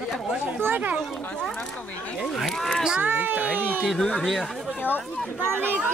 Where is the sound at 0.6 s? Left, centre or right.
Right.